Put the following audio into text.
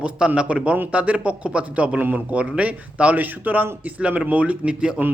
অবস্থান না করে বরং তাদের পক্ষপাতিত্ব অবলম্বন করে, তাহলে সুতরাং ইসলামের মৌলিক নীতি।